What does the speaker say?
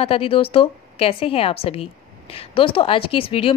माता दी दोस्तों, कैसे हैं आप सभी। दोस्तों आज की इस वीडियो।